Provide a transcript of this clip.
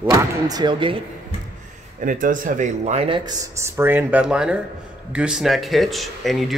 Locking tailgate, and it does have a Line-X spray and bed liner, gooseneck hitch, and you do